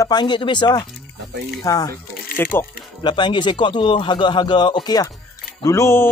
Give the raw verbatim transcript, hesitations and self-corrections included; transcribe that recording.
Lapan ringgit tu biasa lah. Lapan ringgit Ha, sekok. Sekok. Lapan ringgit sekok tu harga-harga okey lah. Dulu.